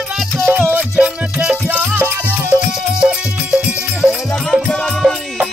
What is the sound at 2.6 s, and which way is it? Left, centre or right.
Music, centre.